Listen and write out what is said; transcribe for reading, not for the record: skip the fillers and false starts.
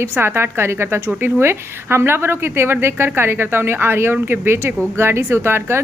7-8 कार्यकर्ता चोटिल हुए। हमलावरों के तेवर देखकर कार्यकर्ताओं ने आर्य और उनके बेटे को गाड़ी से उतारकर।